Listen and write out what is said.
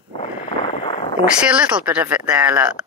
You can see a little bit of it there, look.